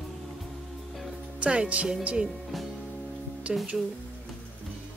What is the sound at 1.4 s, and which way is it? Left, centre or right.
Speech, right.